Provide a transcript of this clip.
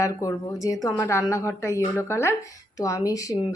করব। যেহেতু আমার রান্নাঘরটা ইয়েলো কালার, তো আমি